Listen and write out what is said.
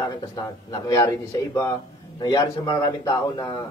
Akin, tapos nangyari din sa iba, nangyari sa maraming tao na.